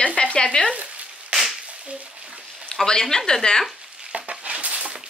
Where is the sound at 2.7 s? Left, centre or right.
Centre.